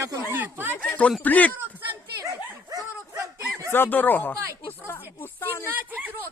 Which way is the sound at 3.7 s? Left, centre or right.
Left.